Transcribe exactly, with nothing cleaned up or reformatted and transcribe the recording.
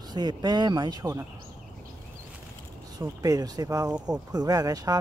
是白没错呢，说白就是把我破万个下。